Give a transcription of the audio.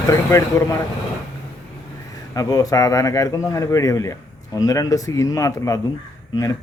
അത്രയ്ക്കും പേടിത്തൂറന്മാരെ. അപ്പോൾ സാധാരണക്കാർക്കൊന്നും അങ്ങനെ പേടിയാവില്ല. ഒന്ന് രണ്ട് സീൻ മാത്രമല്ല, അതും ഇങ്ങനെ.